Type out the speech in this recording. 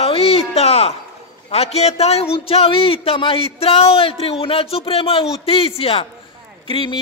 Chavista. Aquí está un chavista, magistrado del Tribunal Supremo de Justicia. Criminal.